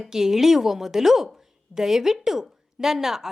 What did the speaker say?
ಇಳಿಯುವ ಮೊದಲು ದಯವಿಟ್ಟು ನನ್ನ.